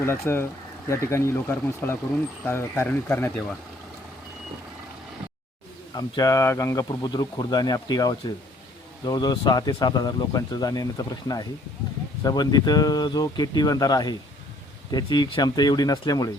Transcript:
पुलाचं या ठिकाणी लोकार्पण सोहळा करून कार्यान्वित करण्यात यावा. आमच्या गंगापूर बुद्रुक खुर्द आणि आपटी गावाचे जवळजवळ 6,000 ते 7,000 लोकांचं जाण्यायेण्याचा प्रश्न आहे. संबंधित जो केटी बंधारा आहे त्याची क्षमता एवढी नसल्यामुळे.